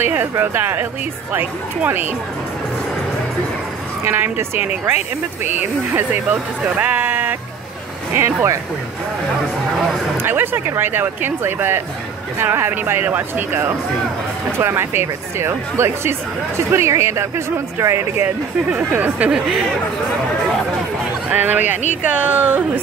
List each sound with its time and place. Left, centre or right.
0.0 s speech: right
4.0 s speech: right
10.2 s speech: right
18.7 s speech: centre
21.3 s speech: right